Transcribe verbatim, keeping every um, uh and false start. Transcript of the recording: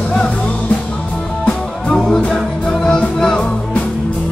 Go, Johnny, go, go, go.